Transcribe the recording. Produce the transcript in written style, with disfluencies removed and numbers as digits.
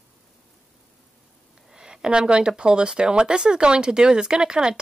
And I'm going to pull this through. And what this is going to do is it's going to kind of